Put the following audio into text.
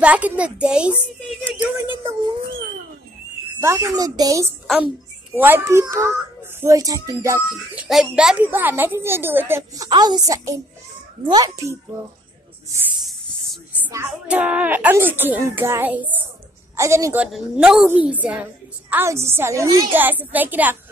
Back in the days, What are you doing in the world? Back in the days, white people were attacking black people. Like, black people had nothing to do with them. All of a sudden, white people. I'm just kidding, guys. I didn't go to no museum. I was just telling you guys to fake it out.